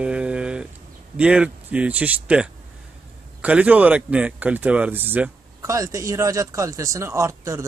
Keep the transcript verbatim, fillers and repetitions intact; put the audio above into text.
Diğer çeşitte kalite olarak ne kalite verdi size? Kalite, ihracat kalitesini arttırdı.